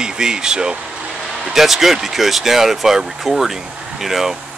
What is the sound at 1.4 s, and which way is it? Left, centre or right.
Speech, centre.